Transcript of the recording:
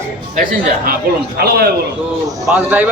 Passenger, হ্যাঁ বলুন, ভালোভাবে বলুন। তো বাস ড্রাইভার।